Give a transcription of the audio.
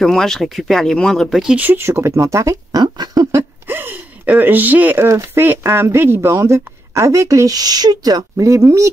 Que moi, je récupère les moindres petites chutes, je suis complètement tarée, hein. J'ai fait un belly band avec les chutes, les